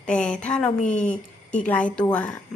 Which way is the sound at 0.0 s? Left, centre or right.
Centre.